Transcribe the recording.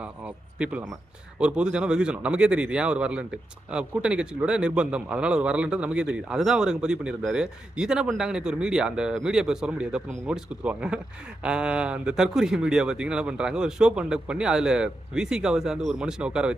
People. நம்ம ஒரு பொதுஜனம் வெகுஜனம் நமக்கே தெரியுது ஏன் அவர் வரலன்ட்டு. கூட்டணி கட்சிகளோட நிர்பந்தம், அதனால அவர் வரலன்றது நமக்கே தெரியுது. அதுதான் அவர் அங்கே பதிவு பண்ணியிருந்தாரு. இது என்ன பண்ணிட்டாங்க, நேற்று ஒரு மீடியா, அந்த மீடியா பேர் சொல்ல முடியாது, அப்புறம் நமக்கு நோட்டீஸ் கொடுத்துருவாங்க. அந்த தற்கொலை மீடியா பார்த்தீங்கன்னா என்ன பண்ணுறாங்க, ஒரு ஷோ கண்டக்ட் பண்ணி அதில் விசிகாவை சார்ந்த ஒரு மனுஷனை உட்கார வச்சு.